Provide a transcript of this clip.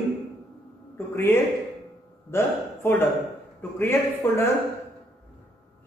To create the folder. To create folder,